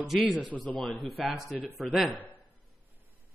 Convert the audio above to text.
Jesus was the one who fasted for them.